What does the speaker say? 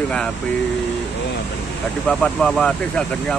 Sing apik. Oh, ngoten. Dadi papat-papate saged.